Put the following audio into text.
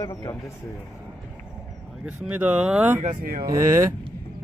달밖에 안 됐어요. 알겠습니다. 안녕히 가세요. 예.